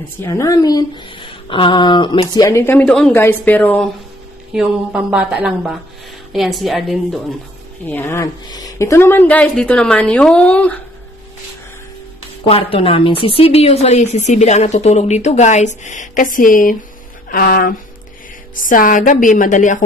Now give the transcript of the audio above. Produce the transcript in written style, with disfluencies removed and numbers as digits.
CR namin. May CR din kami doon, guys, pero yung pambata lang ba? Ayan, CR din doon. Ayan. Ito naman, guys, dito naman yung kwarto namin. Si CB usually, si CB lang natutulog dito, guys. Kasi, sa gabi, madali ako.